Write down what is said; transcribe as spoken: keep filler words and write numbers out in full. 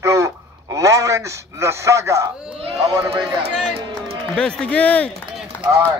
To Lawrence Lasaga. I want to bring that. Investigate! All right.